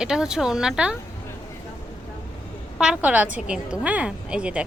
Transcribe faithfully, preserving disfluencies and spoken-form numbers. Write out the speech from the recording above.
এটা হচ্ছে ওড়নাটা, পার করা আছে কিন্তু। হ্যাঁ, এই যে দেখ।